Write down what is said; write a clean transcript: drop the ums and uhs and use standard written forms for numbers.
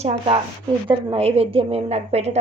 ఇద్దరు నైవేద్యం ఏమి నాకు పెట్టడం.